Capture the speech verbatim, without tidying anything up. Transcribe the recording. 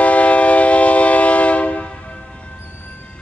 (no speech)